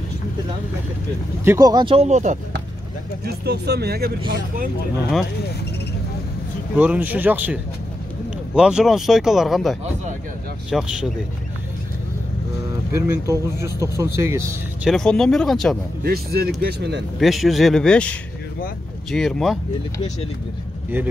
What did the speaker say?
Тико канча болуп атат? 190 000, ака, бир тартып коеюнчу. Көрүнүшү жакшы. Лонжерон, стойкалар кандай? Таза, ака, жакшы. Жакшы дейт. 1998. Телефон номери канчаны? 555 менен. 555. 20. 20. 55 51.